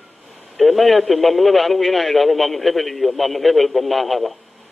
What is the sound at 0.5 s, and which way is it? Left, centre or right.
A man's voice, centre.